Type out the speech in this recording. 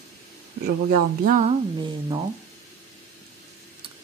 Je regarde bien, hein, mais non.